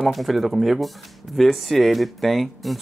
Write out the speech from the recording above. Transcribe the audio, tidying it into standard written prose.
Uma conferida comigo, ver se ele tem um